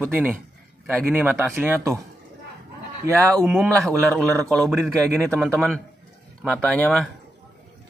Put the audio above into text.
Putih nih. Kayak gini mata aslinya tuh. Ya umum lah ular-ular kolubrid kayak gini teman-teman. Matanya mah.